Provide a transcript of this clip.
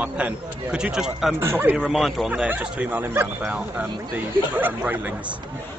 My pen. Could you just drop me a reminder on there just to email Imran about the railings?